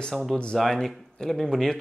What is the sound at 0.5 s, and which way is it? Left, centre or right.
Speech, centre.